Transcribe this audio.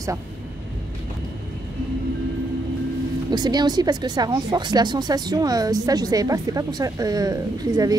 Ça. Donc c'est bien aussi parce que ça renforce la sensation. Ça, je savais pas, c'est pas pour ça que je les avais.